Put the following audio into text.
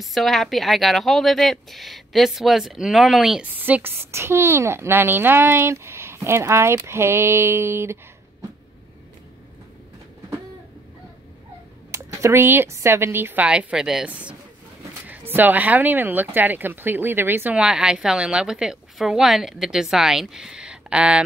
So happy I got a hold of it. This was normally $16.99, and I paid $3.75 for this. So I haven't even looked at it completely. The reason why I fell in love with it, for one, the design.